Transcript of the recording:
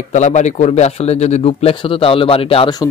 একতলা বাড়ি করবে। আসলে যদি ডুপ্লেক্স হতো তাহলে বাড়িটা আরো সুন্দর।